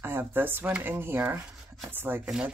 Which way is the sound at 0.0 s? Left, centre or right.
Right.